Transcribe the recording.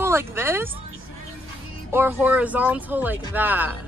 Like this or horizontal like that?